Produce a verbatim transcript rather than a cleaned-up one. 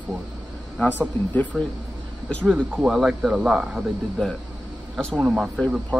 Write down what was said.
Before. Now something different. It's really cool. I like that a lot, how they did that. That's one of my favorite parts.